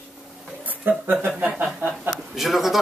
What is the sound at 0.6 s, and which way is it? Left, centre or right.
Speech, right.